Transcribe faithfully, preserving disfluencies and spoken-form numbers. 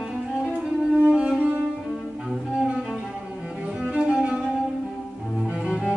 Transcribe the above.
(no speech)